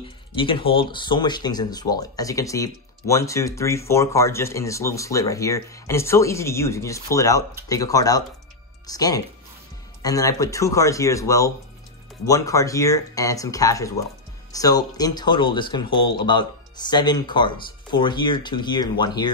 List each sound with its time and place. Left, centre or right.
0.0 s speech: centre